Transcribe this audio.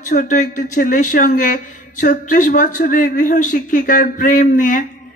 ছোট একটি ছেলের সঙ্গে 36 বছরের গৃহশিক্ষিকার প্রেম নিয়ে।